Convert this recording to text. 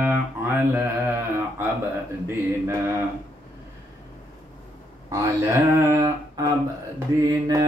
على عبدنا.